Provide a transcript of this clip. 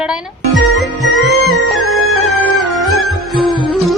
ఆయన.